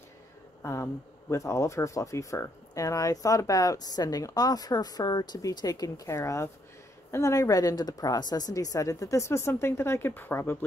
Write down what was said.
with all of her fluffy fur. And I thought about sending off her fur to be taken care of, and then I read into the process and decided that this was something that I could probably